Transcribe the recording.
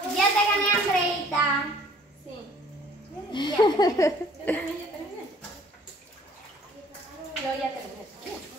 Ya te gané, Andreita. Sí. Ya. Yo también ya terminé. Yo ya terminé.